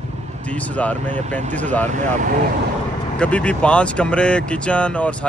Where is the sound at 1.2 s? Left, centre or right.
Right.